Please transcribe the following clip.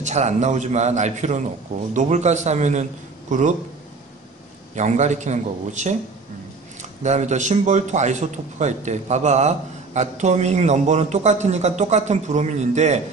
잘 안 나오지만 알 필요는 없고, noble gas 하면은 그룹 0 가리키는 거고, 그치? 그 다음에 the symbol to isotope가 있대. 봐봐. Atomic number는 똑같으니까 똑같은 bromine인데.